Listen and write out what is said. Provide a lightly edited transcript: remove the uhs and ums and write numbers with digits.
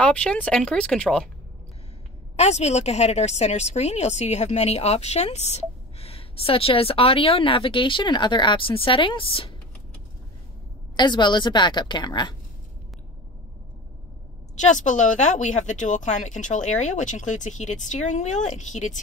Options and cruise control. As we look ahead at our center screen, you'll see you have many options, such as audio, navigation, and other apps and settings, as well as a backup camera. Just below that, we have the dual climate control area, which includes a heated steering wheel and heated